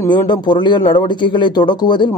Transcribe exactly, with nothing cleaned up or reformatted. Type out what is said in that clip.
மீண்டும் பொருளியல் நடவடிக்கைகளை தொடக்குவதில்.